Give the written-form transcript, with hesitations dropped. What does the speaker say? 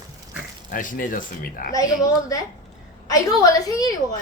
날씬해졌습니다. 나 이거 먹어도 돼? 아, 이거 원래 생일이 먹어야.